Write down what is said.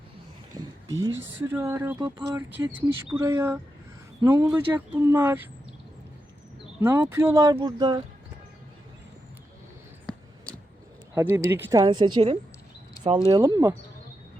Bir sürü araba park etmiş buraya. Ne olacak bunlar? Ne yapıyorlar burada? Hadi bir iki tane seçelim. Sallayalım mı?